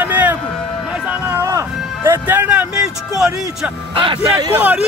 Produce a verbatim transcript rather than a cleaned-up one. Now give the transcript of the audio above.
Flamengo. Mas olha lá, ó, eternamente Corinthians. Aqui é Corinthians.